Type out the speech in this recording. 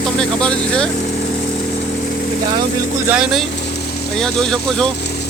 તમને ખબર જ છે કે દાણો બિલકુલ જાય નહીં. અહીંયા જોઈ શકો છો.